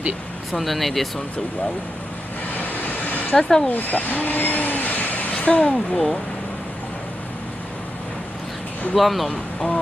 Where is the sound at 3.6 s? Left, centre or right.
Left.